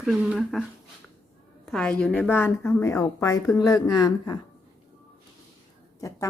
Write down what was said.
ครึมนะคะ ถ่ายอยู่ในบ้านค่ะไม่ออกไปเพิ่งเลิกงานค่ะ จะต